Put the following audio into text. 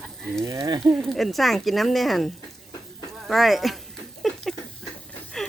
เนี่ย เอิ้นสร้างกินน้ำเนี่ยหั่น ไป